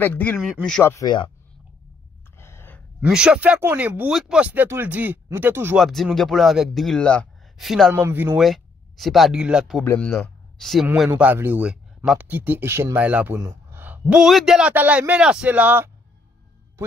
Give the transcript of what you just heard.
Avèk drill misye ap fè a. Misye fè konnen bourik poste tou l di, nou te toujou ap di nou gen pwoblèm avèk drill la. Finalman m vin wè, se pa drill la k pwoblèm nan. Se mwen nou pa vle wè. M ap kite Echenn May la pou nou. Bourik de Latalay menase la.